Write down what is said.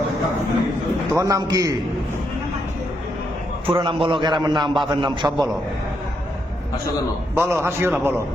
তোমার নাম কি? পুরো নাম বলো, গ্রামের নাম, বাপের নাম সব বলো। হাসো কেন? বলো, হাসিও না, বলো।